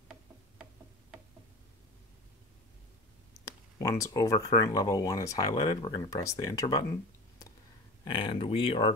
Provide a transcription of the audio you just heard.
Once overcurrent level 1 is highlighted, we're going to press the enter button, and we are